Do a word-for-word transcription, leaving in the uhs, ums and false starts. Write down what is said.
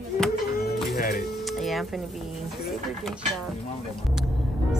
You had it. Yeah, I'm finna be super glitched out.